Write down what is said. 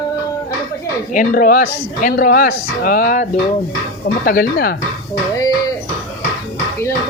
Ano pa siya eh? N. Rojas. N. Rojas. Ah, doon. Oh, matagal na. Oh, eh, ilang